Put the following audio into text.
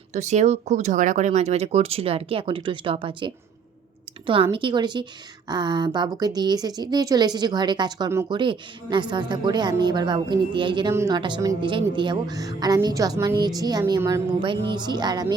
তো সেও খুব ঝগড়া করে মাঝে মাঝে করছিলো আর কি, এখন একটু স্টপ আছে। তো আমি কী করেছি, বাবুকে দিয়ে এসেছি, দিয়ে চলে এসেছি ঘরে কাজকর্ম করে নাস্তা ফাস্তা করে আমি এবার বাবুকে নিতে যাই, যেরকম 9টার সময় নিতে যাই, নিতে যাবো। আর আমি চশমা নিয়েছি, আমি আমার মোবাইল নিয়েছি, আর আমি।